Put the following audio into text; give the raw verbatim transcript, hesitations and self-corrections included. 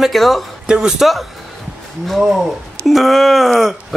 Me quedó? ¿Te gustó? No. No.